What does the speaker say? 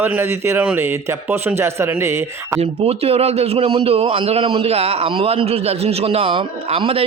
నదీ తీరంలో తెప్పోత్సవం చేస్తారండి. దీని పూర్తి వివరాలు తెలుసుకునే ముందు అందరికన్నా ముందుగా అమ్మవారిని చూసి దర్శించుకుందాం. అమ్మ.